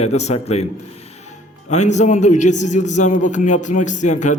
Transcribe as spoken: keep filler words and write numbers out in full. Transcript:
Yerde saklayın. Aynı zamanda ücretsiz yıldızname bakımı yaptırmak isteyen kardeşlerim